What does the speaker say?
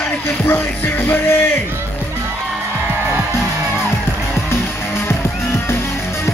Danica Bryce, everybody!